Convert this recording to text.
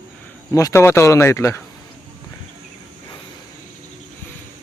मस्त वातावरण आहे इथलं.